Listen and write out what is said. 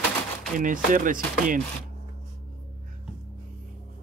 en este recipiente.